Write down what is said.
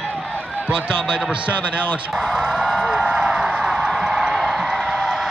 Brought down by number 7, Alex.